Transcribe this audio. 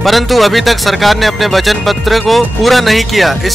परंतु अभी तक सरकार ने अपने वचन पत्र को पूरा नहीं किया।